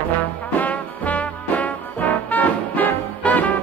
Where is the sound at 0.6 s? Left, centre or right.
Left.